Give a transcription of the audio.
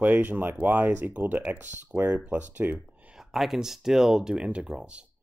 Equation like y is equal to x squared plus 2, I can still do integrals.